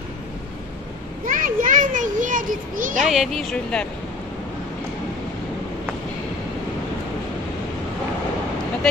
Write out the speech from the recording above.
Да, Яна едет, видишь? Да, я вижу, Эльдар. Это